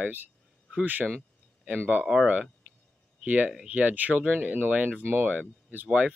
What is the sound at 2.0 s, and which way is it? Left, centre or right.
Speech, centre.